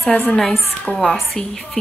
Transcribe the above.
This has a nice glossy